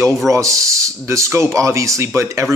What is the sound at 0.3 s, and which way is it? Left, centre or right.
Speech, right.